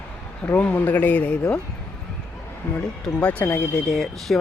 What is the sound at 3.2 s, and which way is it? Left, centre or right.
Speech, centre.